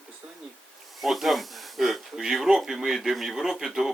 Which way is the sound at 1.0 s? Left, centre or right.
Centre.